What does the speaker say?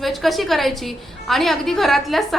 Veg कशी करायची आणि अगदी घरातल्या.